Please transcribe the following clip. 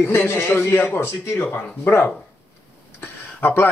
Ναι, ο ηλιακός. Ψητήριο πάνω. Μπράβο. Απλά.